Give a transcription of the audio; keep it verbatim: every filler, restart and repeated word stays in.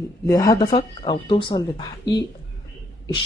لهدفك أو توصل لتحقيق.